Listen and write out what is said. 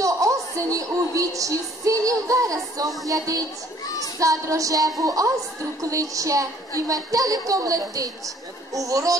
Осені у вічі синім вересом глядить, в сад рожеву айстру кличе і метеликом летить. У ворота.